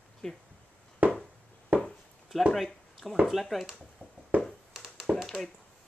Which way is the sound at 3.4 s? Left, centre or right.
Centre.